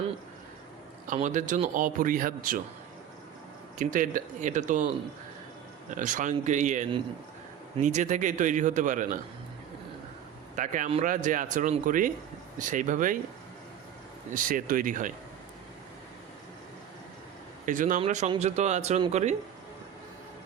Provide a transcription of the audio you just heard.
আমাদের জন্য অপরিহার্য, কিন্তু এটা তো স্বয়ং নিজে থেকেই তৈরি হতে পারে না। তাকে আমরা যে আচরণ করি সেইভাবেই সে তৈরি হয়। এই জন্য আমরা সংযত আচরণ করি।